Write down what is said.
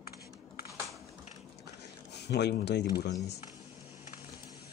Hay un montón de tiburones.